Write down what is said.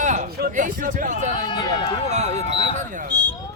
에이스 저 있잖아, 이게. 그거가 이게 남양산이야.